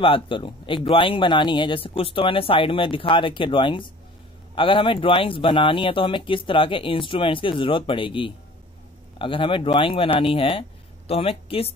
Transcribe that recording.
बात करूं, एक ड्राइंग बनानी है, जैसे कुछ तो मैंने साइड में दिखा रखे ड्राइंग्स। अगर हमें ड्राइंग्स बनानी है तो हमें किस तरह के इंस्ट्रूमेंट्स की जरूरत पड़ेगी। अगर हमें ड्राइंग बनानी है तो हमें किस